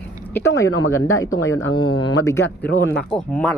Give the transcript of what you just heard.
Ito ngayon ang maganda, ito ngayon ang mabigat, pero nako,